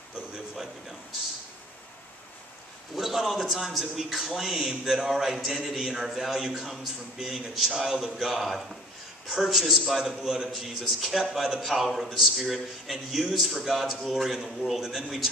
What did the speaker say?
But live like we don't. But what about all the times that we claim that our identity and our value comes from being a child of God, purchased by the blood of Jesus, kept by the power of the Spirit, and used for God's glory in the world, and then we